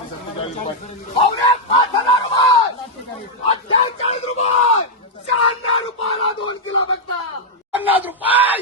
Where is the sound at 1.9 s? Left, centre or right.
Centre.